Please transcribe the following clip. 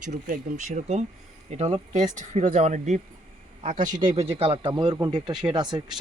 উপরে একদম সেরকম। এটা হলো পেস্ট ফিরোজা, মানে ডিপ আকাশি টাইপের যে কালারটা, ময়ূরকণ্ঠী একটা শেড আছে।